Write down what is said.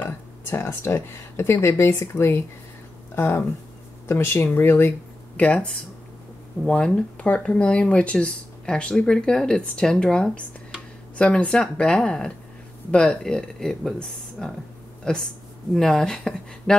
test. I think they basically, the machine really gets 1 part per million, which is actually pretty good. It's 10 drops. So, I mean, it's not bad, but it was not